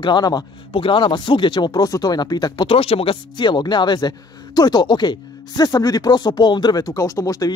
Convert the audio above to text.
Granama, po granama, svugdje ćemo prosut ovaj napitak. Potrošit ćemo ga cijelog, nema veze. To je to, okej. Sve sam, ljudi, prosao po ovom drvetu, kao što možete.